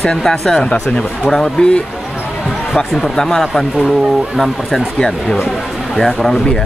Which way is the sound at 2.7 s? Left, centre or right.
Centre.